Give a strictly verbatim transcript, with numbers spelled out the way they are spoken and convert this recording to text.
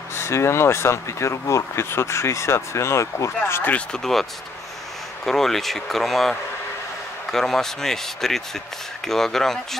Свиной Санкт-Петербург пятьсот шестьдесят, свиной курс четыреста двадцать. Кроличий корма, кормосмесь тридцать килограмм.